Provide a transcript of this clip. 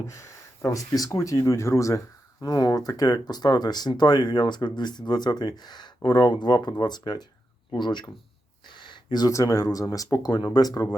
Там з піску ті йдуть грузи. Ну, таке, як поставити. Сінтай, я вам скажу, 220 орав 2 по 25 плужочком. І з оцими грузами. Спокійно, без проблем.